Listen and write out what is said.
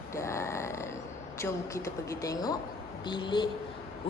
Dan jom kita pergi tengok bilik.